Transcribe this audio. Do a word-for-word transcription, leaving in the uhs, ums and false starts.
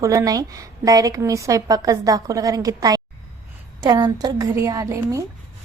नाही, डायरेक्ट मी स्वयंपाकच दाखवलं, कारण की ताई. त्यानंतर घरी आले मी.